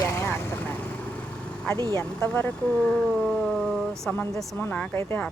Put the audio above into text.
అని అంటున్నారు. అది ఎంతవరకు సమంజసమో నాకైతే.